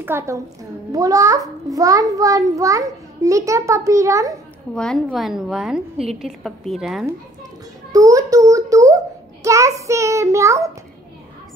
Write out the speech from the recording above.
सिखाता हूँ। बोलो आप 1 1 1 little puppy run. 1 1 1 little puppy run. 2 2 2 cat say meow.